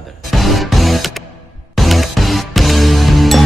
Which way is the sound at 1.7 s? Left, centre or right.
Centre.